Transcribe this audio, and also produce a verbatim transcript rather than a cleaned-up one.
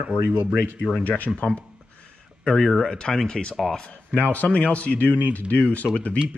Or you will break your injection pump or your timing case off. Now, something else you do need to do, so with the V